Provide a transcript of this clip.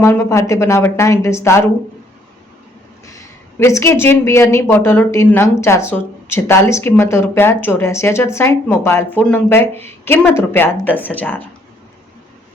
મુદ્દામાલમાં ભારતીય બનાવટના ઇંગ્લિશ દારૂ, વિસ્કી, જીન, બિયરની બોટલો ટીન નંગ 446, કિંમત રૂપિયા 84,060, મોબાઈલ ફોન નંગ 2, કિંમત રૂપિયા 10,000.